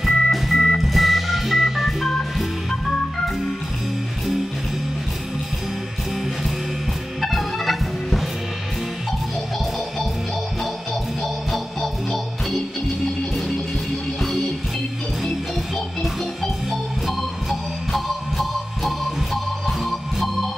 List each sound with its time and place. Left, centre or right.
0.0 s organ: centre
7.2 s music: centre
11.5 s music: centre
17.0 s music: centre